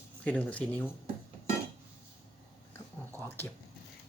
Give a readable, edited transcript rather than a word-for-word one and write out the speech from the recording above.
เศษ1ส่วน4นิ้ว ก็ขอเก็บ